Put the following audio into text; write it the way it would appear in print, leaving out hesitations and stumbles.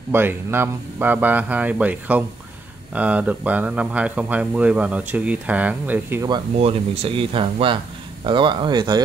7533270, được bán năm 2020 và nó chưa ghi tháng. Để khi các bạn mua thì mình sẽ ghi tháng vào. Các bạn có thể thấy.